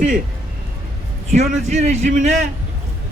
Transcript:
Siyonizm rejimine.